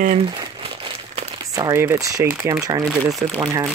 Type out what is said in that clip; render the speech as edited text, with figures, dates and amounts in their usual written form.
Sorry if it's shaky. I'm trying to do this with one hand.